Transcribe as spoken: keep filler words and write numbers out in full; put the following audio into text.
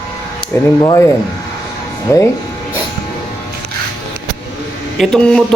Pwedeng buhayin. Okay? Itong motor.